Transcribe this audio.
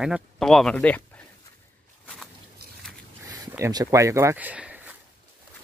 Nó to và nó đẹp. Em sẽ quay cho các bác.